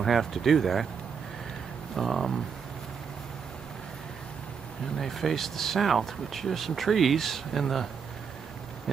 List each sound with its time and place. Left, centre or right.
0.0 s speech: centre
2.0 s speech: centre
4.9 s speech: centre